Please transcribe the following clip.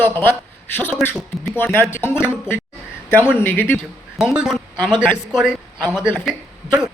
পাওয়ার, সমস্ত শক্তি, এনার্জি। মঙ্গল যেমন তেমন নেগেটিভ। মঙ্গল আমাদের করে আমাদের লাইফে।